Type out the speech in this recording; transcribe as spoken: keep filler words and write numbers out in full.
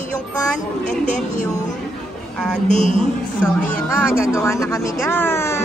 Yung font and then yung uh, day. So, ayan na. Gagawa na kami, guys.